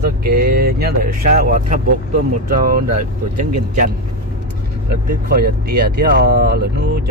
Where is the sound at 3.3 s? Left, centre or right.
Right.